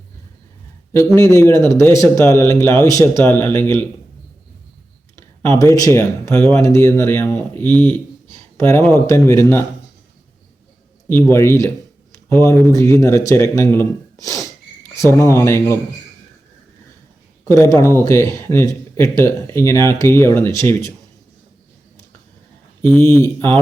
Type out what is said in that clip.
രുക്മിണി ദേവിയുടെ നിർദ്ദേശത്താൽ അല്ലെങ്കിൽ ആവശ്യത്താൽ അല്ലെങ്കിൽ അപേക്ഷയാൽ ഭഗവാൻ എന്ത് ചെയ്തെന്നറിയാമോ? ഈ പരമഭക്തൻ വരുന്ന ഈ വഴിയിൽ ഭഗവാൻ ഒരു കിഴി നിറച്ച രത്നങ്ങളും സ്വർണ്ണ നാണയങ്ങളും കുറേ പണമൊക്കെ ഇട്ട് ഇങ്ങനെ ആ കിഴി അവിടെ നിക്ഷേപിച്ചു. ഈ